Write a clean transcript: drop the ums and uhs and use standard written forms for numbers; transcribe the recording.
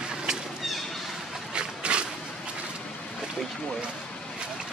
ពីឈ្មោះ។